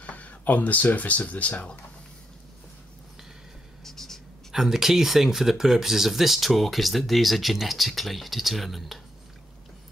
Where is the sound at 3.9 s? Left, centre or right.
Centre.